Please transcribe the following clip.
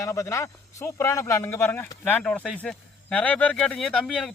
ஏன்னா பார்த்தீங்கன்னா சூப்பரான பிளான். இங்கே பாருங்கள் பிளான்ட்டோட சைஸு. நிறைய பேர் கேட்டீங்க, தம்பி எனக்கு.